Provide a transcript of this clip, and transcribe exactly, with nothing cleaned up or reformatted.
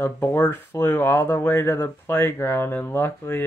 The board flew all the way to the playground, and luckily